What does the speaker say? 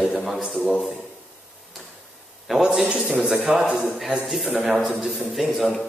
Amongst the wealthy. Now what's interesting with Zakaat is it has different amounts and different things on.